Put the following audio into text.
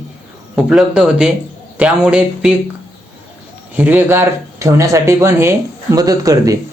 उपलब्ध होते. त्यामुळे पीक हिरवेगार ठेवण्यासाठी पण हे मदत करते.